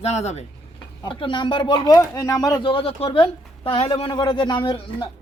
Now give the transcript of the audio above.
জানা যাবে। একটা নাম্বার বলবো, এই নাম্বারে যোগাযোগ করবেন, তাহলে মনে করে যে নামের।